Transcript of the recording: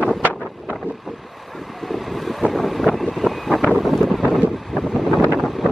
(no speech)